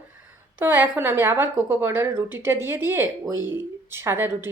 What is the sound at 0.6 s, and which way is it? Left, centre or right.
A woman's voice, right.